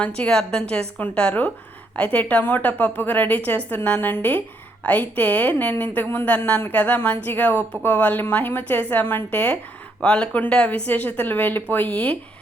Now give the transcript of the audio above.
మంచిగా అర్థం చేసుకుంటారు. అయితే టమోటా పప్పుకు రెడీ చేస్తున్నానండి. అయితే నేను ఇంతకుముందు అన్నాను కదా, మంచిగా ఒప్పుకోవాలి. మహిమ చేశామంటే వాళ్ళకుండే ఆ విశేషతలు వెళ్ళిపోయి.